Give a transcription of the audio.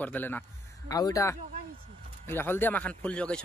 କରିଦେଲେ ନା। ଆଉ ଇଟା ହଳଦିଆ ମାଖନ ଫୁଲ ଜଗେଇଛନ୍।